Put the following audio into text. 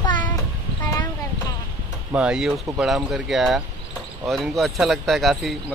प्रणाम करता है। हाँ, ये उसको प्रणाम करके आया और इनको अच्छा लगता है काफ़ी।